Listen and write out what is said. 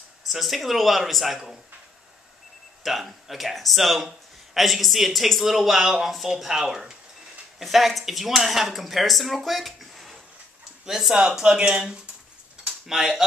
So it's taking a little while to recycle. Done. Okay, so as you can see, it takes a little while on full power. In fact, if you want to have a comparison real quick, let's plug in my